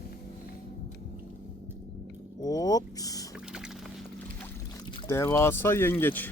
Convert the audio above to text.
Hop. Devasa yengeç.